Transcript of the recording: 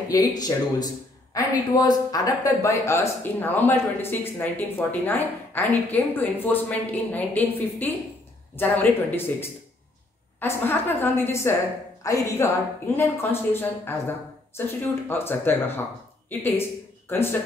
8 schedules, and it was adopted by us in November 26, 1949, and it came to enforcement in 1950, January 26th. As Mahatma Gandhiji said, I regard Indian Constitution as the substitute of Satyagraha. It is constructive.